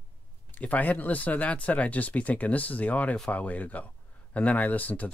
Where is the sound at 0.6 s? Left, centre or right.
Left.